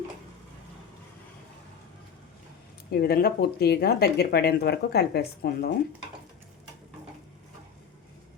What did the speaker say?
ఈ విధంగా పూర్తిగా దగ్గర పడేంత వరకు కలిపేసుకుందాం.